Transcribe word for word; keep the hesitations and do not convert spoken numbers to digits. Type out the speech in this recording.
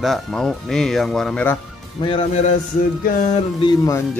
Mau nih yang warna merah, merah-merah segar dimanja.